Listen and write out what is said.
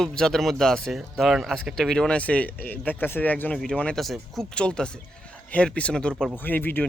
যাদের মধ্যে আছে, ধরেন আজকে একটা ভিডিও বানাইছে, দেখতেছে যে একজনের ভিডিও বানাইতেছে, খুব চলতেছে, হের পিছনে দৌড় পারবো, এই ভিডিও।